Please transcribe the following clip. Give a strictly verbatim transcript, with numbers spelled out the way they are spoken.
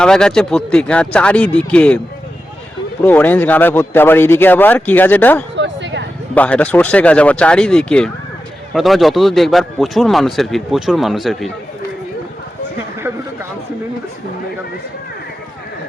গাঁদা গাছে ভর্তি, চারিদিকে পুরো অরেঞ্জ গাঁদা ভর্তি। আবার এদিকে আবার কি গাছ এটা? বাহ, এটা সর্ষে গাছ আবার চারিদিকে। মানে তোমরা যতদূর দেখবে আর প্রচুর মানুষের ভিড়, প্রচুর মানুষের ভিড়।